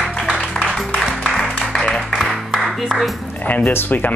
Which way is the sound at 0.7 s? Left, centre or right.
Centre.